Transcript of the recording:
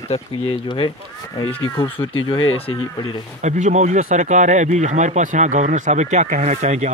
तक ये जो है इसकी खूबसूरती जो है ऐसे ही पड़ी रही। अभी जो मौजूदा सरकार है, अभी हमारे पास यहाँ गवर्नर साहब है, क्या कहना चाहेंगे?